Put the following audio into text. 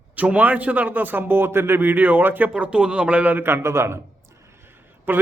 ചൊവ്വാഴ്ച നടന്ന സംഭവത്തിന്റെ വീഡിയോകളൊക്കെ പുറത്തു വന്ന് നമ്മളെല്ലാവരും കണ്ടതാണ്.